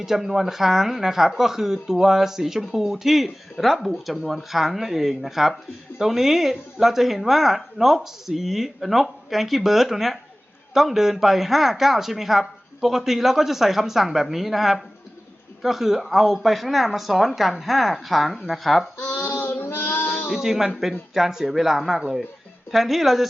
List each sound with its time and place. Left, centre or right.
0.0 s speech: centre
19.4 s female singing: left
20.2 s speech: centre